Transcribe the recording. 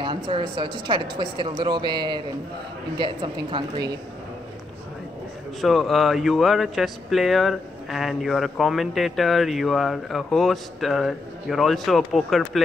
Answer. So just try to twist it a little bit and get something concrete. So you are a chess player and you are a commentator, you are a host, you're also a poker player.